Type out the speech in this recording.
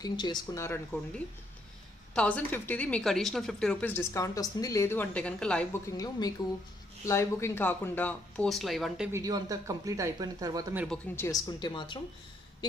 Booking చేసుకున్నారనుకోండి, 1050ది మీకు additional 50 rupees discount వస్తుంది. లేదు అంటే కనుక లైవ్ బుకింగ్లో మీకు లైవ్ బుకింగ్ కాకుండా పోస్ట్ లైవ్ అంటే వీడియో అంతా కంప్లీట్ అయిపోయిన తర్వాత మీరు బుకింగ్ చేసుకుంటే మాత్రం.